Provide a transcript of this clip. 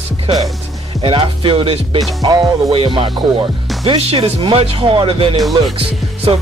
Cut. And I feel this bitch all the way in my core. This shit is much harder than it looks. So.